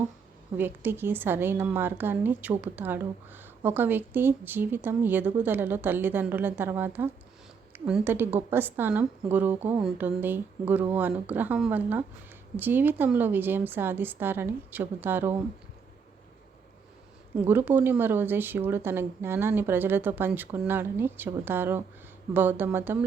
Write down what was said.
వ్యక్తికి సరైన మార్గాన్ని చూపుతాడు. ఒక వ్యక్తి జీవితం ఎదుగుదలలో తల్లిదండ్రుల తర్వాత అంతటి గొప్ప స్థానం గురువుకు ఉంటుంది. గురువు అనుగ్రహం వల్ల జీవితంలో విజయం సాధిస్తారని చెబుతారు. గురు పూర్ణిమ రోజే శివుడు తన జ్ఞానాన్ని ప్రజలతో పంచుకున్నాడని చెబుతారు. బౌద్ధ మతంలో.